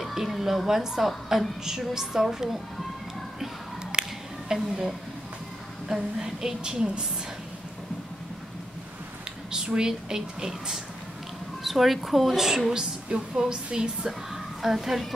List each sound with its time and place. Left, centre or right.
0.0 s a woman's voice: centre
3.9 s scissors: right
4.5 s a woman's voice: centre
9.5 s a woman's voice: centre
11.6 s a woman's voice: centre